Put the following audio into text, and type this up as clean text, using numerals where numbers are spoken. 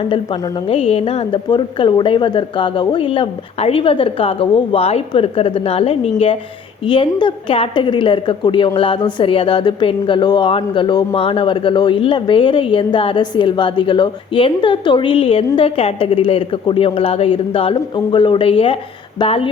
Handle பண்ணணுங்க. ஏன்னா அந்த பொருட்கள் உடைவதற்காகவோ இல்லை அழிவதற்காகவோ வாய்ப்பு இருக்கிறதுனால நீங்கள் எந்த கேட்டகரியில் இருக்கக்கூடியவங்களாலும் சரி, அதாவது பெண்களோ ஆண்களோ மாணவர்களோ இல்லை வேறு எந்த அரசியல்வாதிகளோ எந்த தொழில் எந்த கேட்டகரியில் இருக்கக்கூடியவங்களாக இருந்தாலும் உங்களுடைய வேல்யூ.